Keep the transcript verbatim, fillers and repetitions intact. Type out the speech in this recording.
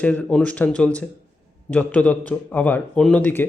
অনুষ্ঠান চলছে যত্রতত্র, আবার অন্যদিকে।